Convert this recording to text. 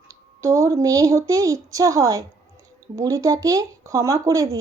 তোর মেয়ে হতে ইচ্ছা হয়। বুড়িটাকে ক্ষমা করে দিস.